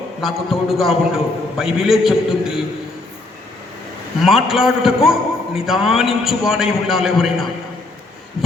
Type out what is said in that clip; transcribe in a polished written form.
నాకు తోడుగా ఉండు. బైబిలే చెప్తుంది, మాట్లాడుటకు నిదానించు వాడై ఉండాలి ఎవరైనా.